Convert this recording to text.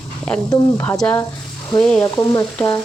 একদম ভাজা হয়ে এরকম একটা।